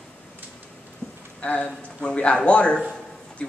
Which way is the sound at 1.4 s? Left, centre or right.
Left.